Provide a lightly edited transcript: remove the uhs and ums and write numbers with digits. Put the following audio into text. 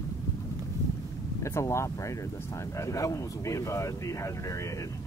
It's a lot brighter this time. Dude, that one was way Be advised, the hazard area is